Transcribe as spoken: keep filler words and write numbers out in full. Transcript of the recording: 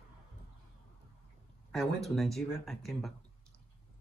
I went to Nigeria, I came back.